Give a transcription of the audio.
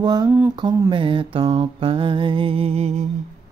หวังของแม่ต่อไป